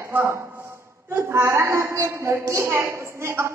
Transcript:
वह। तो धारा नाम की एक लड़की है, उसने।